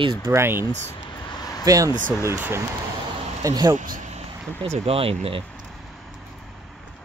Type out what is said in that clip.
His brains found the solution and helped. I think there's a guy in there.